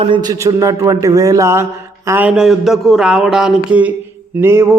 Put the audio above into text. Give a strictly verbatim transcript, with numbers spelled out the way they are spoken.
ఆహ్వానించుచున్నటువంటి వేళ ఆయన యొద్దకు రావడానికి నీవు.